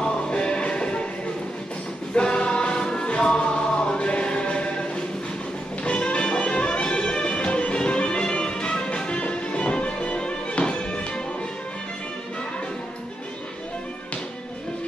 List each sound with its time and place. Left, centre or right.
0.0 s music: left
2.1 s music: left
5.9 s music: left